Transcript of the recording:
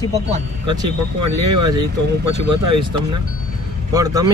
પકવાન, કચ્છી પકવાન લઈ આવ્યા છે, એ તો હું પછી બતાવીશ તમને. પણ તમે.